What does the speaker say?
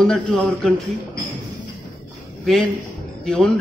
Honor to our country when the Honorable.